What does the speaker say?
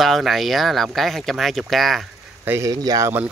Này á, là một cái 220k. Thì hiện giờ mình.